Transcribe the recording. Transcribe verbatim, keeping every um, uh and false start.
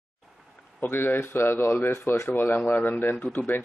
Okay guys, so as always, first of all I'm gonna run the AnTuTu bench.